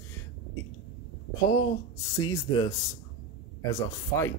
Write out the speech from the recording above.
Paul sees this as a fight.